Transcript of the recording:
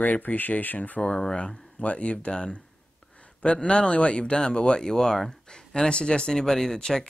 Great appreciation for what you've done. But not only what you've done, but what you are. And I suggest anybody to check